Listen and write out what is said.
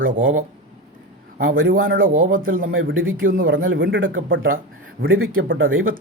കോപം, ആ വരുവാനുള്ള കോപത്തിൽ നമ്മെ വിടുവിക്കുമെന്ന് പറഞ്ഞാൽ വീണ്ടെടുക്കപ്പെട്ട വിടുവിക്കപ്പെട്ട.